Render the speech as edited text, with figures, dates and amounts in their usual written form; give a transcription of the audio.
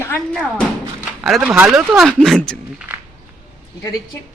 না। আরে তো ভালো তো আপনার জন্য। এটা দেখছেন?